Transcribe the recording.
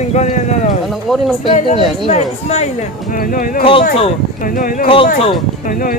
Anong uri ng painting yan, iho? Smile. Colto. Colto.